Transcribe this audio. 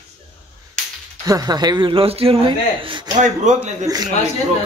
Have you lost your mind? No, I broke like that thing. I broke.